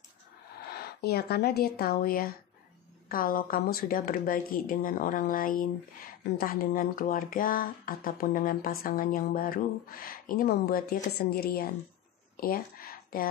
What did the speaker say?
Ya, karena dia tahu ya, kalau kamu sudah berbagi dengan orang lain, entah dengan keluarga ataupun dengan pasangan yang baru, ini membuat dia kesendirian, ya. Dan